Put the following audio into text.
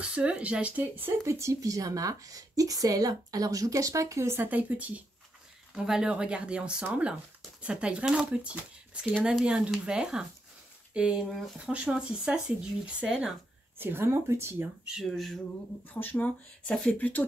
Ce, j'ai acheté ce petit pyjama XL. Alors, je vous cache pas que ça taille petit. On va le regarder ensemble. Ça taille vraiment petit. Parce qu'il y en avait un d'ouvert. Et franchement, si ça, c'est du XL, c'est vraiment petit. Hein. Franchement, ça fait plutôt